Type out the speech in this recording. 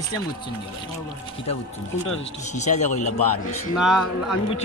System বুঝছইন নি ভাই? কিতা বুঝছইন? কোনটা সিস্টেম? সীসা যে কইলা বার বেশি। না, আমি বুঝছি।